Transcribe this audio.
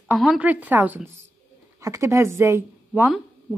100 thousands هكتبها إزاي؟ 1.